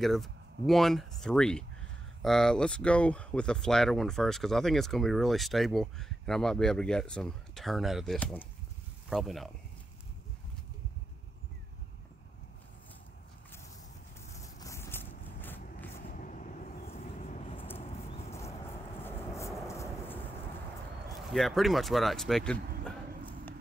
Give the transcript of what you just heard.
-1, 3. Let's go with the flatter one first because I think it's going to be really stable and I might be able to get some turn out of this one. Probably not. Yeah, pretty much what I expected.